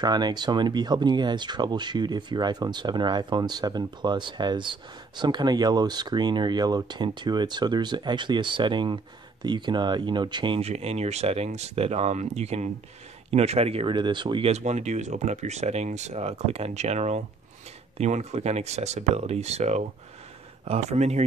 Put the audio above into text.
So I'm going to be helping you guys troubleshoot if your iPhone 7 or iPhone 7 Plus has some kind of yellow screen or yellow tint to it. So there's actually a setting that you can change in your settings that you can try to get rid of this. What you guys want to do is open up your settings, click on General, then you want to click on Accessibility. So from in here,